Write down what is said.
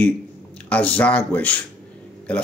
As águas, elas